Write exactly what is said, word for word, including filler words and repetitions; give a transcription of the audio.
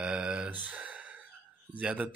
ज़्यादातर।